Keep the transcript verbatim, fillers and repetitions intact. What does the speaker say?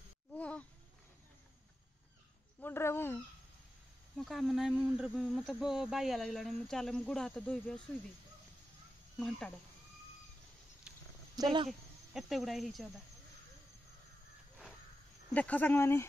ବୁହ ମୁଣ୍ଡରେ ମୁଁ। ମୋ କାମ ନାହିଁ, ମୋ ମୁଣ୍ଡରେ ମତେ ବାଇଆ ଲାଗିଲାଣି। ମୁଁ ଚାଲେ, ମୁଁ ଗୋଡ଼ ହାତ ଧୋଇବି ଆଉ ଶୋଇବି ଘଣ୍ଟାଟେ। ଚାଲ। ଏତେ ଗୁଡ଼ାଏ ହେଇଛି ଅଦା, ଦେଖ ସାଙ୍ଗମାନେ।